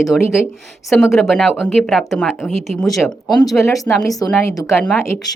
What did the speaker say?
દોડી ગઈ. સમગ્ર બનાવ અંગે પ્રાપ્ત માહિતી મુજબ, ઓમ જ્વેલર્સ નામની સોનાની દુકાનમાં એક